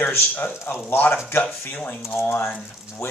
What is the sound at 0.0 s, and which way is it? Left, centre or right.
Speech, left.